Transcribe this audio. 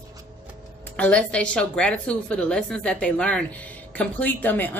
Unless they show gratitude for the lessons that they learned, complete them and